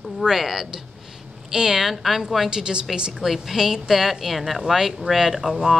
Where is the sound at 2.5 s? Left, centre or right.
Right.